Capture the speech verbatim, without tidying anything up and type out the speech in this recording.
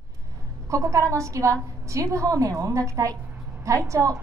ここからの指揮は中部方面音楽隊隊長。